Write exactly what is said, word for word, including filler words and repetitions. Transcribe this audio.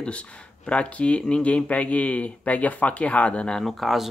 Para que ninguém pegue, pegue a faca errada, né? No caso.